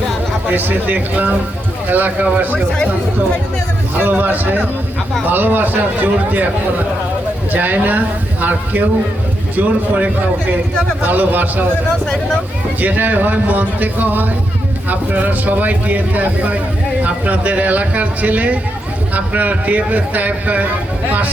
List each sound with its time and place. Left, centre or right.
0.4 s speech: right
4.0 s speech: right
12.0 s speech: centre
12.8 s speech: right